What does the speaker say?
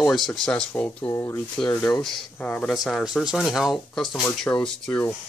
Always successful to repair those, but that's another story. So anyhow, customer chose to